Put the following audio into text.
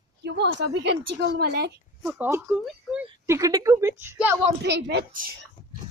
You what? Are we gonna tickle my leg? Fuck off. Tickle, tickle, bitch. Get 1p, bitch.